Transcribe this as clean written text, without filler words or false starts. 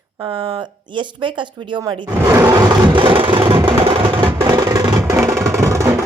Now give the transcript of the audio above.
ಎಷ್ಟು ಬೇಕು ಅಷ್ಟು ವಿಡಿಯೋ ಮಾಡಿದ್ದೀನಿ.